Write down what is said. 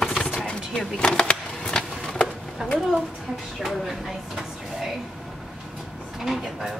This time too, because a little texture would have been nice yesterday. So let me get those.